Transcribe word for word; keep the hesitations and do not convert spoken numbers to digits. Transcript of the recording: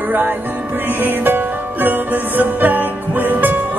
I breathe. Love is a banquet.